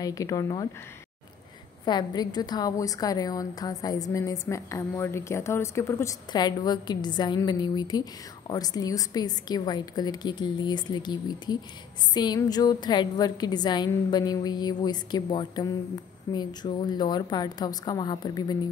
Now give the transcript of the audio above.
Like it or not. Fabric जो था वो इसका रेयॉन था। साइज़ मैंने इसमें एम ऑर्डर किया था और इसके ऊपर कुछ थ्रेड वर्क की डिज़ाइन बनी हुई थी और स्लीव्स पे इसके वाइट कलर की एक लेस लगी हुई थी। सेम जो थ्रेड वर्क की डिज़ाइन बनी हुई है वो इसके बॉटम में जो लोअर पार्ट था उसका वहाँ पर भी बनी।